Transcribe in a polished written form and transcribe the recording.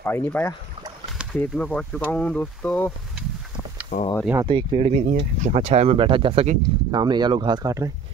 आ ही नहीं पाया। खेत में पहुंच चुका हूँ दोस्तों, और यहाँ तो एक पेड़ भी नहीं है जहाँ छाया में बैठा जा सके। सामने या लोग घास काट रहे हैं।